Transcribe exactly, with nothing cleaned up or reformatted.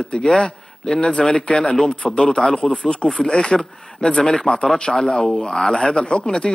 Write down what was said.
الاتجاه، لأن نادي الزمالك كان قال لهم اتفضلوا تعالوا خدوا فلوسكم. في الآخر نادي الزمالك ما اعترضش على أو على هذا الحكم نتيجة.